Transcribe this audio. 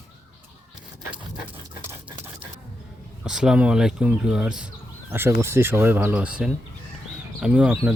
আসসালামু আলাইকুম ভিউয়ার্স, আশা করছি সবাই ভালো আছেন। আমিও আপনাদের।